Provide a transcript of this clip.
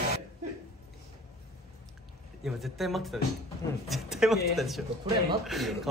今絶対待ってたでしょ。うん、絶対待ってたでしょ。これ待ってるよ。